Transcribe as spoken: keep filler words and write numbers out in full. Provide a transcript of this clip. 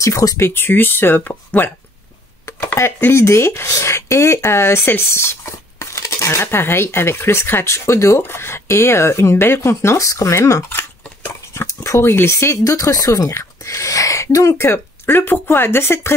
Petit prospectus, euh, voilà l'idée. Et euh, celle-ci. Voilà, pareil avec le scratch au dos et euh, une belle contenance quand même pour y laisser d'autres souvenirs. Donc le pourquoi de cette